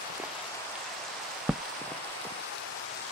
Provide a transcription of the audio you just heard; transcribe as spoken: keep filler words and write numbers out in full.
(no speech)